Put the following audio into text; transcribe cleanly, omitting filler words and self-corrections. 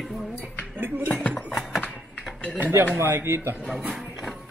Hindi ako makikita.